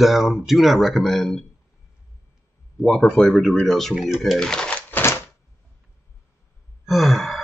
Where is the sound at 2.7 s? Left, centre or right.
Centre.